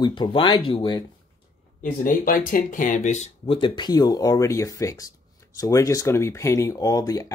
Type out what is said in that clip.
We provide you with is an 8x10 canvas with the peel already affixed. So we're just going to be painting all the